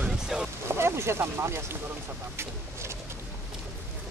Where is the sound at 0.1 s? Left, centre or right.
Centre.